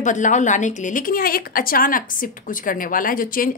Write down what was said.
बदलाव लाने के लिए, लेकिन यहाँ एक अचानक शिफ्ट कुछ करने वाला है जो चेंज।